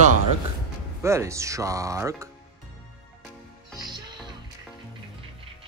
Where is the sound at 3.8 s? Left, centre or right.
Centre.